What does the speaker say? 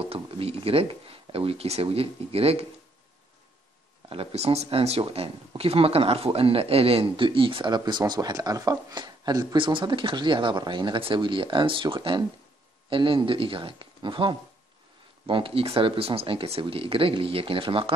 ب y أو اللي كيساوي لي y à la puissance 1 sur n. وكيف ما كنعرفوا ان ln de x à la puissance واحد الالفا، هاد ال puissance هذا كيخرج لي على برا، يعني غتساوي لي 1 sur n ln de y، مفهوم؟ Donc x à la puissance n كتساوي لي y اللي هي كاينه في المقام.